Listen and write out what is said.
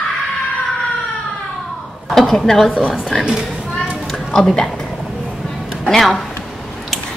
Okay, that was the last time. I'll be back. Now,